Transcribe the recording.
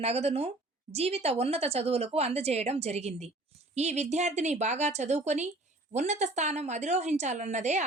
నగదును జీవిత ఉన్నత చదువులకు అందజేయడం జరిగింది. ఈ విద్యార్థిని బాగా చదువుకొని ఉన్నత స్థానం అధిరోహించాలన్నదే.